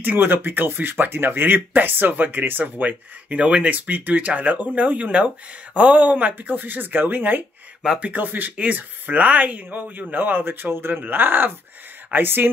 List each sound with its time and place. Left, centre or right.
0.0 s speech: right
3.7 s speech: right